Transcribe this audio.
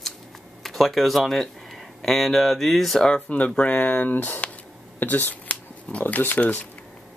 Plecos on it. And these are from the brand, it just says